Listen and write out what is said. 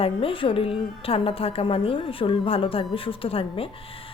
থাকবে। শরীর ঠান্ডা থাকা মানে শরীর ভালো থাকবে, সুস্থ থাকবে।